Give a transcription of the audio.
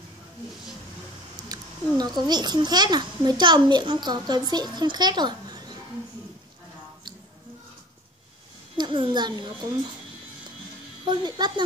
Nó có vị khen khét nào, mới cho miệng nó có cái vị khen khét rồi. Ngậm dần dần nó có hơi vị bắp.